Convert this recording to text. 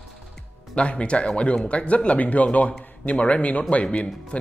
Đây, mình chạy ở ngoài đường một cách rất là bình thường thôi. Nhưng mà Redmi Note 7 phiên